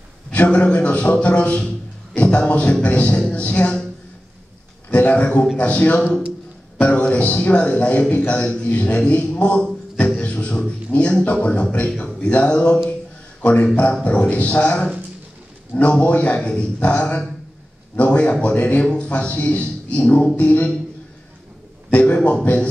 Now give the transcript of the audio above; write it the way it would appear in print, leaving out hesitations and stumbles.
Yo creo que nosotros estamos en presencia de la recuperación progresiva de la épica del kirchnerismo desde su surgimiento, con los precios cuidados, con el plan Progresar. No voy a gritar, no voy a poner énfasis inútil. Debemos pensar.